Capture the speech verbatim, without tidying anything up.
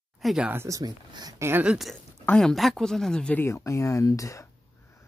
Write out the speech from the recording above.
Hey guys, it's me, and I am back with another video, and